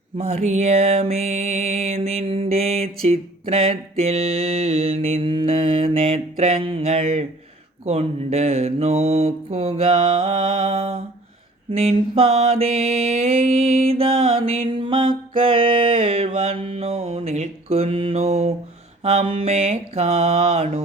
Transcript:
മറിയമേ, നിന്റെ ചിത്രത്തിൽ നിന്ന് നേത്രങ്ങൾ കൊണ്ട് നോക്കുക. നിൻ പാതേതാ നിൻ മക്കൾ വന്നു നിൽക്കുന്നു അമ്മേ കാണു.